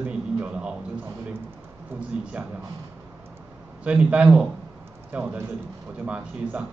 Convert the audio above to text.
边已经有了哈，我就从这边复制一下就好。所以你待会像我在这里，我就把它贴上。